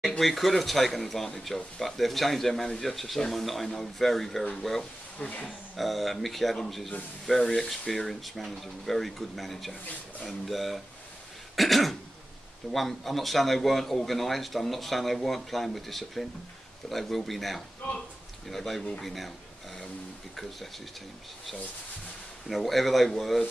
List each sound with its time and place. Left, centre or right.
0.2 s speech: centre
5.2 s speech: centre
5.8 s speech: centre
22.5 s speech: centre